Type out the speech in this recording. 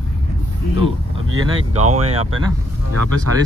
तो अब ये ना एक गांव है यहाँ पे ना, यहाँ पे सारे।